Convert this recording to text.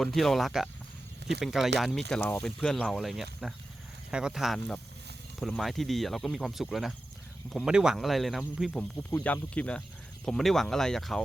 คนที่เรารักอะ ที่เป็นกัลยาณมิตรกับเราเป็นเพื่อนเราอะไรเงี้ยนะ ให้เขาทานแบบ ผลไม้ที่ดีอะเราก็มีความสุขแล้วนะ ผมไม่ได้หวังอะไรเลยนะพี่ผมพูดย้ำทุกคลิปนะผมไม่ได้หวังอะไรจากเขา